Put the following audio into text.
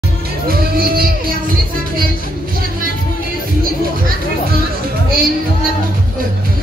Et on les appelle Chairman Bonus niveau 1 plus 1 et nous en avons deux.